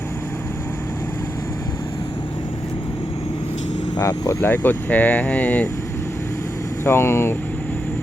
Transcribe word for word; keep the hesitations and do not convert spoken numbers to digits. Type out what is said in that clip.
ฝากกดไลค์กดแชร์ให้ ช่อง